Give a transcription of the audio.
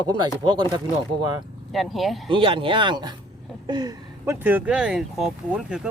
ผมไหนเฉพาะก่อนครับพี่น้องเพราะว่า ยันเหีย นี่ยานแหห่าง มันถือก็ขอบปูนถือก็